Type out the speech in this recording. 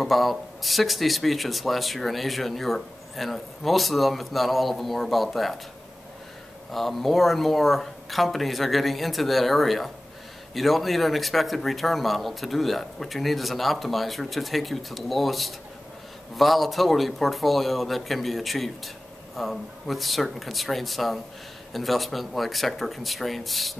About 60 speeches last year in Asia and Europe, and most of them, if not all of them, were about that. More and more companies are getting into that area. You don't need an expected return model to do that. What you need is an optimizer to take you to the lowest volatility portfolio that can be achieved with certain constraints on investment, like sector constraints,